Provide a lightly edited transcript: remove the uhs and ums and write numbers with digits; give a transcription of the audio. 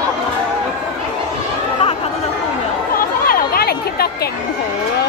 大咖都在後面。我想話劉嘉玲 keep 得勁好咯。